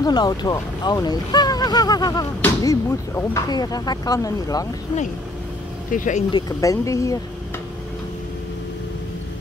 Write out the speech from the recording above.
Een auto. Oh nee. Die moet omkeren. Hij kan er niet langs. Nee. Het is een dikke bende hier.